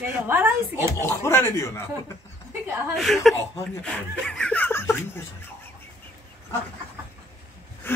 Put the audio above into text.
いやいや、笑いすぎ。怒られるよな。あはにあ15歳か。